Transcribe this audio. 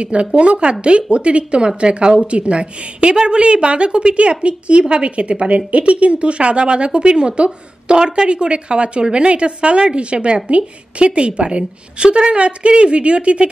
নয়, কোনো খাদ্যই অতিরিক্ত মাত্রায় খাওয়া উচিত নয়। এবার বলি এই বাঁধাকপিটি আপনি কিভাবে খেতে পারেন। এটি কিন্তু সাদা বাঁধাকপির মতো তরকারি করে খাওয়া চলবে না, এটা সালাড হিসেবে আপনি খেতেই পারেন। সুতরাং আজকের এই ভিডিওটি থেকে